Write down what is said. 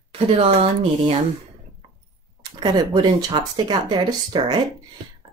Put it all on medium. I've got a wooden chopstick out there to stir it.